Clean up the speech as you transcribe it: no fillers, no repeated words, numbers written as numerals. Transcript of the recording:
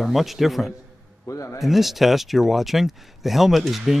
Are much different. In this test you're watching, the helmet is being